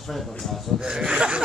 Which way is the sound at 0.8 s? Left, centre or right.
Centre.